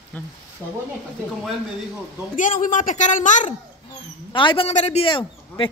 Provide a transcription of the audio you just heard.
Así como él me dijo, don. Dieron, fuimos a pescar al mar. Ahí van a ver el video.